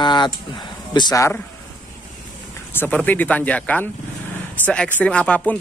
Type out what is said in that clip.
Besar, seperti di tanjakan, se ekstrim apapun.